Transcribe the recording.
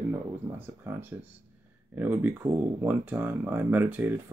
Didn't know it was my subconscious. And it would be cool. One time I meditated for